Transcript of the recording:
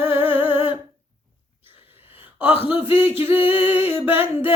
Aklı fikri bende.